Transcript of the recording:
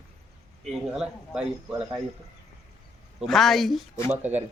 ఏం కావాలా? బాయ్ చెప్పు, వాళ్ళకి హాయ్ చెప్పు. హాయ్. ఉమ్మక్క గారికి.